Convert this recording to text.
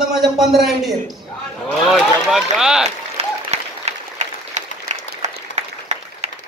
माझ्या 15 आयडी आहेत. हो, जबरदस्त.